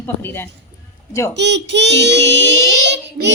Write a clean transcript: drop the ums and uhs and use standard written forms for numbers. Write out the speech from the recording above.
પકડી રાખ. જો. તિથિ.